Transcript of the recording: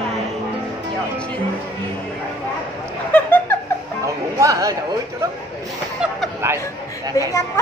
Giỏi chiêu. Ngủ quá hả trời ơi, trời đất. Lại. Bị nhanh quá.